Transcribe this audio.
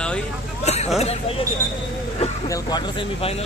Quarter semifinal.